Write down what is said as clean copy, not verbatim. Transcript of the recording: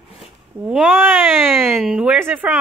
1. Where's it from?